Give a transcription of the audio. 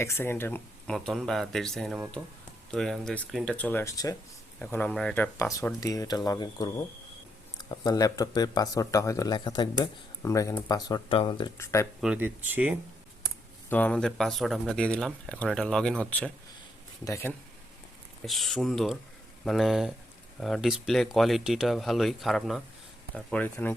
1 সেকেন্ডের মতন বা 1.5 সেকেন্ডের মতো। তো এই আমাদের স্ক্রিনটা চলে আসছে। এখন আমরা এটা পাসওয়ার্ড দিয়ে এটা লগ ইন করব। আপনার ল্যাপটপের পাসওয়ার্ডটা হয়তো লেখা থাকবে, আমরা এখানে পাসওয়ার্ডটা আমাদের টাইপ করে দিচ্ছি। তো আমাদের পাসওয়ার্ড আমরা দিয়ে দিলাম। এখন এটা লগ ইন হচ্ছে। দেখেন বেশ সুন্দর, মানে ডিসপ্লে কোয়ালিটিটা ভালোই, খারাপ না। তারপর এখানে।